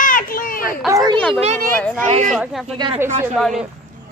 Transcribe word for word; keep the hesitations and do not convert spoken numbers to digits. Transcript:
Exactly. For thirty minutes. Right now, so I can't fucking face you about it.